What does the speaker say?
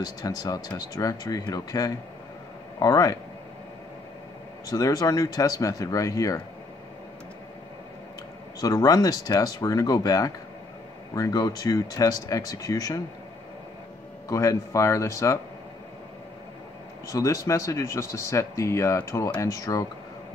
This tensile test directory, hit OK. All right, so there's our new test method right here. So to run this test, we're going to go back. We're going to go to test execution. Go ahead and fire this up. So this message is just to set the total end stroke.